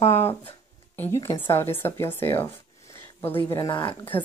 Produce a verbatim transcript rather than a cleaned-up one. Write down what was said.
Cloth, and you can sew this up yourself, believe it or not, because